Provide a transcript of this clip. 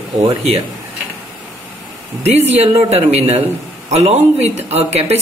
Over here. This yellow terminal along with a capacitor.